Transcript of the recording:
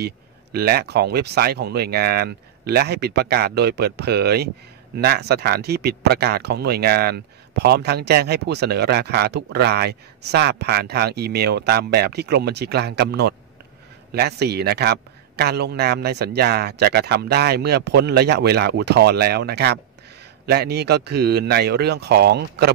และของเว็บไซต์ของหน่วยงาน และให้ปิดประกาศโดยเปิดเผย ณสถานที่ปิดประกาศของหน่วยงาน พร้อมทั้งแจ้งให้ผู้เสนอราคาทุกรายทราบผ่านทางอีเมลตามแบบที่กรมบัญชีกลางกำหนด และ 4 นะครับ การลงนามในสัญญาจะกระทำได้เมื่อพ้นระยะเวลาอุทธรณ์แล้วนะครับ และนี่ก็คือในเรื่องของกระ